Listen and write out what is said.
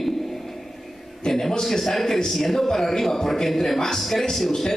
Tenemos que estar creciendo para arriba, porque entre más crece usted,